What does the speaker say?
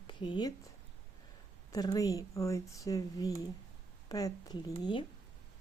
Накид, 3 лицьові петлі.